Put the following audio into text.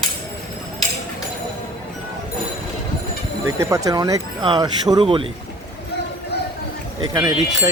দেখতে পাচ্ছেন অনেক সরু গলি, এখানে রিক্সা।